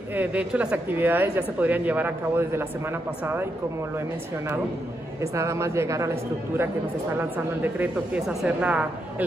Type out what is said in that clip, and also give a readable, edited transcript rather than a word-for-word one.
De hecho, las actividades ya se podrían llevar a cabo desde la semana pasada y como lo he mencionado, es nada más llegar a la estructura que nos está lanzando el decreto, que es hacer el